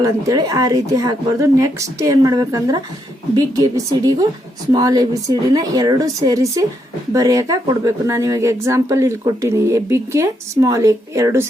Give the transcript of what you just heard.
ಅಂತೇಳಿ ಆ ರೀತಿ ಹಾಕಬಾರ್ದು. ನೆಕ್ಸ್ಟ್ ಏನು ಮಾಡ್ಬೇಕಂದ್ರೆ ಬಿಗ್ ABCDಗೂ ಸ್ಮಾಲ್ ABCDನ ಎರಡು ಸೇರಿಸಿ ಬರೆಯಕ್ಕೆ ಕೊಡಬೇಕು. ನಾನು ಇವಾಗ ಎಕ್ಸಾಂಪಲ್ ಇಲ್ಲಿ ಕೊಟ್ಟಿನಿ, big A, small A ಎರಡು.